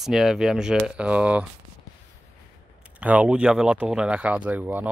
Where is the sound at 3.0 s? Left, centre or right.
Centre.